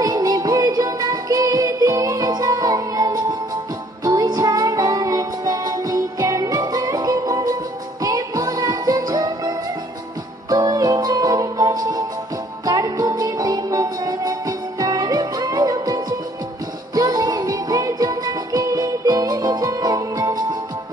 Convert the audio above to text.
নিভে জোনাকি দিয়ে যায় আলো, তুই ছাড়া একলা আমি কেমনে থাকি বলো? এ ভরা জোছনা তুই কার পাশে, কার বুকেতে মাথা রাখিস, কার ভালোবেসে? জলে নিভে জোনাকি দিয়ে যায় আলো।